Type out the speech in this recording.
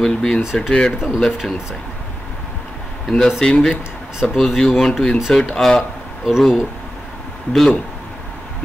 Will be inserted at the left hand side. In the same way, suppose you want to insert a row below.